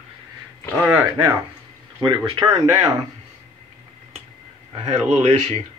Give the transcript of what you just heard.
All right, now, when it was turned down, I had a little issue.